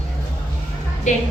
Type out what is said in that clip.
เด็ก